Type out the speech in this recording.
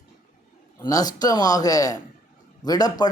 நஷ்டமாக விடப்பட.